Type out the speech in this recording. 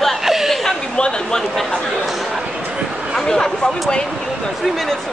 There can be more than one event happening. I mean, like, are we wearing heels? 3 minutes.